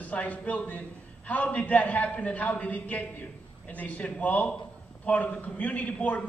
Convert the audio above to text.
Science building. How did that happen and how did it get there? And they said, well, part of the community board.